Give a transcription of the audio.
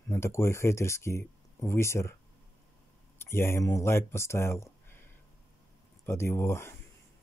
На такой хейтерский высер я ему лайк поставил под его.